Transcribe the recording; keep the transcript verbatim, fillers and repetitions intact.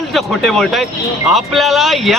खोटे बोलतायत. आपल्याला या.